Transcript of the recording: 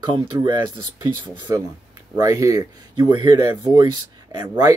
Come through as this peaceful feeling right here. You will hear that voice, and right